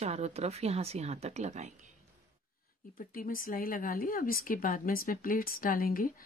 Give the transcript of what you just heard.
चारों तरफ यहाँ से यहाँ तक लगाएंगे। ये पट्टी में सिलाई लगा ली। अब इसके बाद में इसमें प्लेट्स डालेंगे।